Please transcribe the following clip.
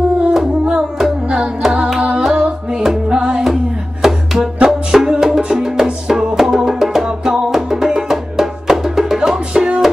No, no, no, no, love me right. But don't you treat me so doggone mean. Don't you?